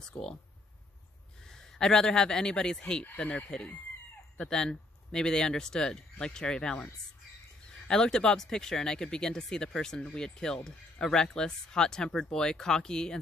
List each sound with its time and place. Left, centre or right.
0.0 s speech: centre
1.5 s speech: centre
7.9 s speech: centre